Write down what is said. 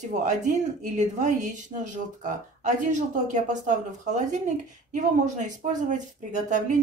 Всего один или два яичных желтка. Один желток я поставлю в холодильник, его можно использовать в приготовлении.